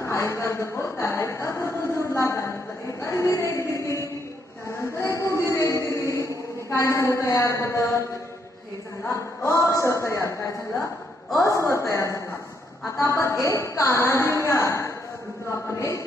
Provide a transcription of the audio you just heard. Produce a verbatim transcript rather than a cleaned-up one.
हा एक अर्धगोल, त्याला एक अर्धगोल जोडला, त्यानंतर एक आडवी रेघ दिली, त्यानंतर एक उभी रेघ दिली. हे काय झालं तयार बघ, हे झाला अ अक्षर तयार. काय झालं? अ स्वर तयार झाला. आता आपण एक काना देऊया. आपण एक.